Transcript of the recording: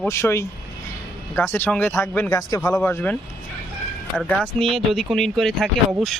অবশ্যই গাছের সঙ্গে থাকবেন, গাছকে ভালোবাসবেন। আর গাছ নিয়ে যদি কোনো ইনকোয়ারি থাকে অবশ্যই।